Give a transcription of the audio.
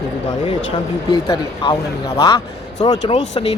ကြိုဆိုပါတယ်ချမ်းပြူပရိသတ်တွေအားလုံးလည်းမင်္ဂလာပါ။ဆိုတော့ကျွန်တော်တို့စနေ။